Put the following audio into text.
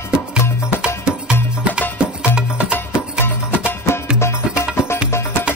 (no speech)